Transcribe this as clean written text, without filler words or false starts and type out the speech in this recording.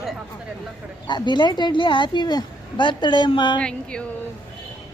ಬಿಲೇಟೆಡ್ಲಿ happy birthday ಅಮ್ಮ. Thank you.